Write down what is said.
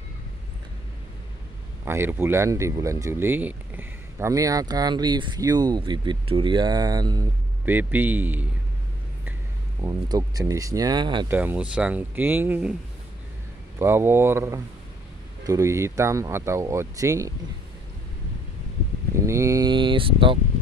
Akhir bulan, di bulan Juli, kami akan review bibit durian baby. Untuk jenisnya ada Musang King, Bawor, duri hitam atau oci. Ini stok.